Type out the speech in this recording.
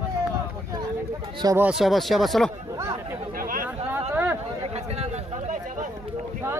शाबाश शाबाश शाबाश, चलो।